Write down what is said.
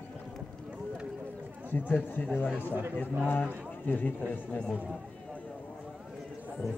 33-91, 4 trestné body. Pro.